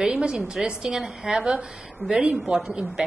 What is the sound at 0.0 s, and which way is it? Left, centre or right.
A woman's voice, centre.